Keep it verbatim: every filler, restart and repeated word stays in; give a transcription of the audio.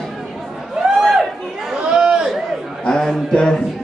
And uh,